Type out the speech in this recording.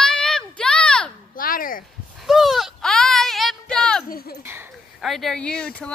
I am dumb. Louder. I am dumb. I dare you to.